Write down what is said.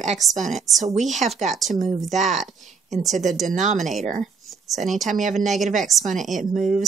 Exponent. So we have got to move that into the denominator. So anytime you have a negative exponent, it moves.